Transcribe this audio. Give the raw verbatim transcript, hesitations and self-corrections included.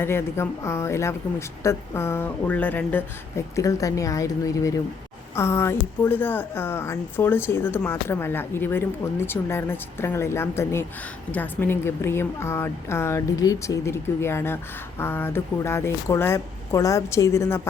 വളരെയധികം എല്ലാവർക്കും ഇഷ്ടം ഉള്ള രണ്ട് വ്യക്തികൾ തന്നെയായിരുന്നു ഇരുവരും. ഇപ്പോൾ ഇത് അൺഫോളോ ചെയ്തത് മാത്രമല്ല, ഇരുവരും ഒന്നിച്ചുണ്ടായിരുന്ന ചിത്രങ്ങളെല്ലാം തന്നെ ജാസ്മിനും ഗബ്രിയും ഡിലീറ്റ് ചെയ്തിരിക്കുകയാണ്. അതുകൂടാതെ കൊളാബ് കൊളാബ് ചെയ്തിരുന്ന.